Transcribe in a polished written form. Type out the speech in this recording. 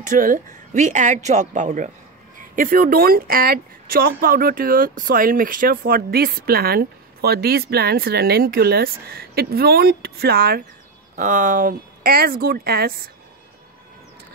We add chalk powder. If you don't add chalk powder to your soil mixture for this plant, for these plants, ranunculus, it won't flower as good as.